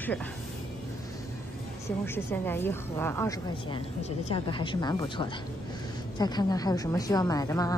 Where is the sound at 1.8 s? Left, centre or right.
Centre.